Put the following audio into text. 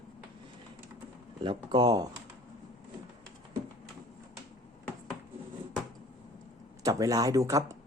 แล้วก็ จับเวลาให้ดูครับ